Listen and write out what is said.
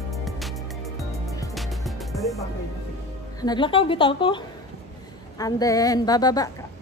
Naglakaw bitaw ko. And then bababa.